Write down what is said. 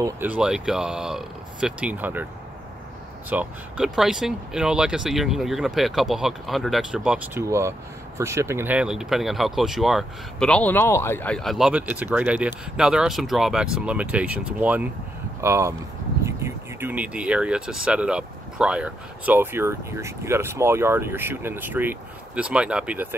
is like 1,500. So good pricing. You know, like I said, you're gonna pay a couple hundred extra bucks for shipping and handling, depending on how close you are. But all in all, I love it. It's a great idea. Now there are some drawbacks, some limitations. One, you do need the area to set it up prior. So if you got a small yard or you're shooting in the street, this might not be the thing.